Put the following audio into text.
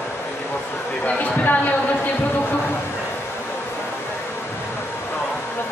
Jakieś pytanie odnośnie produktów?